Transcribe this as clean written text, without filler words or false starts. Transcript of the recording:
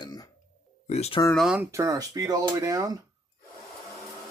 We just turn it on, turn our speed all the way down.